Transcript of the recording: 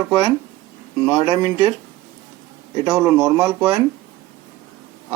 Coin Noida মিন্টের, এটা হলো normal coin.